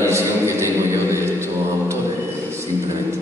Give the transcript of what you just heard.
Visión que tengo yo de estos autores, simplemente.